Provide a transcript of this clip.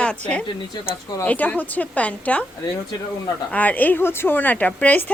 আছে। প্যান্টের নিচে কাজ করা আছে। এটা হচ্ছে প্যান্টটা। আর এই হচ্ছে এটার ওড়নাটা। আর এই হচ্ছে ওড়নাটা। প্রাইস।